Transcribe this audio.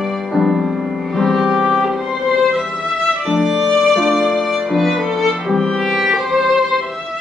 (no speech)